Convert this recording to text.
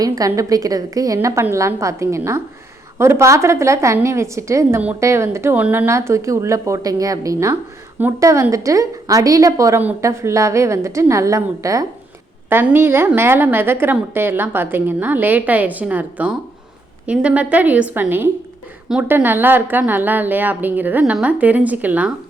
அப்படின்னு கண்டுபிடிக்கிறதுக்கு என்ன பண்ணலான்னு பார்த்தீங்கன்னா, ஒரு பாத்திரத்தில் தண்ணி வச்சுட்டு இந்த முட்டையை வந்துட்டு ஒன்று ஒன்றா தூக்கி உள்ளே போட்டிங்க அப்படின்னா முட்டை வந்துட்டு அடியில் போகிற முட்டை ஃபுல்லாகவே வந்துட்டு நல்ல முட்டை. தண்ணியில் மேலே மிதக்கிற முட்டையெல்லாம் பார்த்தீங்கன்னா லேட் ஆயிடுச்சுன்னு அர்த்தம். இந்த மெத்தட் யூஸ் பண்ணி முட்டை நல்லா இருக்கா நல்லா இல்லையா அப்படிங்கிறத நம்ம தெரிஞ்சுக்கலாம்.